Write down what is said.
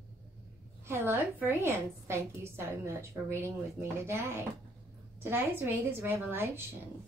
Hello, friends. Thank you so much for reading with me today. Today's read is Revelation.